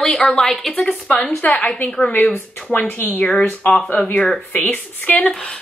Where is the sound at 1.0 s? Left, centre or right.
Left.